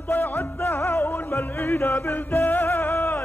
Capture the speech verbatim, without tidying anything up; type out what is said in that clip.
ضيعتنا هون ما لقينا بلدان.